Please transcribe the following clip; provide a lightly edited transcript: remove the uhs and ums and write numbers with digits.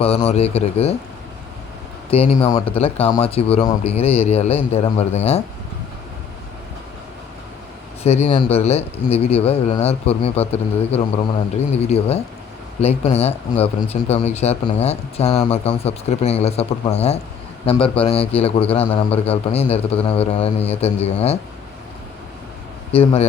11 acre இருக்குது. தேனி மாவட்டத்தில் காமாட்சிபுரம் அப்படிங்கிற ஏரியாவில் இந்த இடம் வருதுங்க. சரி நண்பர்களே, இந்த வீடியோவை இவ்வளோ நேரம் பொறுமையாக பார்த்துருந்ததுக்கு ரொம்ப ரொம்ப நன்றி. இந்த வீடியோவை லைக் பண்ணுங்கள், உங்கள் ஃப்ரெண்ட்ஸ் அண்ட் ஃபேமிலிக்கு ஷேர் பண்ணுங்கள். சேனல் மறக்காமல் சப்ஸ்கிரைப் பண்ணி எங்களை சப்போர்ட் பண்ணுங்கள். நம்பர் பாருங்கள், கீழே கொடுக்குறேன். அந்த நம்பருக்கு கால் பண்ணி இந்த இடத்த பற்றின விவரங்களை நீங்கள் தெரிஞ்சுக்கோங்க. இது மாதிரி.